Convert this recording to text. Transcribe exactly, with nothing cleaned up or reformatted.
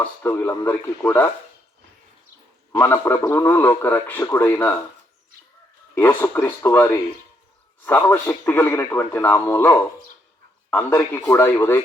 వాస్తవ్యులందరికీ కూడా మన ప్రభువును లోకరక్షకుడైన యేసుక్రీస్తు వారి సర్వశక్తి కలిగినటువంటి నామంలో అందరికీ కూడా ఈ ఉదయ.